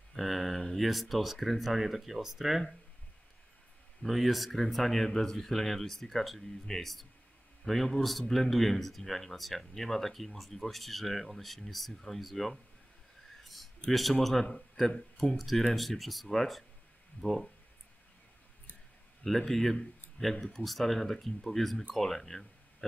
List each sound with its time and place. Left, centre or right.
0.1 s a sound: centre
0.7 s speech: centre
4.0 s speech: centre
13.4 s a sound: centre
14.4 s speech: centre
19.2 s speech: centre